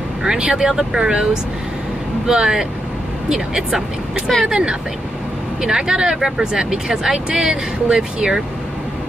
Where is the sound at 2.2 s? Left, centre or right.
Centre.